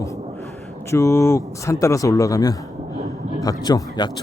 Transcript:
쭉 산 따라서 올라가면 각종 약초.